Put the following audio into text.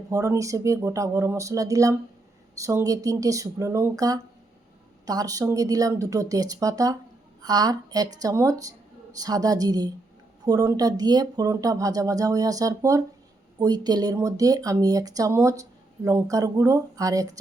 ফোড়ন হিসেবে গোটা গরম মশলা দিলাম, সঙ্গে 3টে শুকনো লঙ্কা, তার সঙ্গে দিলাম দুটো তেজপাতা আর 1 চামচ সাদা জিরে। ফোড়নটা দিয়ে ফোড়নটা ভাজা ভাজা হয়ে আসার পর ওই তেলের মধ্যে আমি 1 চামচ লঙ্কার গুঁড়ো আর 1